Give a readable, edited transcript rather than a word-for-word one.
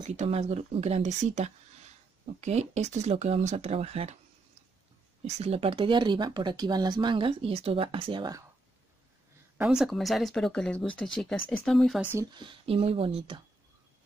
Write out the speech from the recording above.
Poquito más grandecita. Ok, esto es lo que vamos a trabajar. Esta es la parte de arriba, por aquí van las mangas y esto va hacia abajo. Vamos a comenzar, espero que les guste, chicas. Está muy fácil y muy bonito.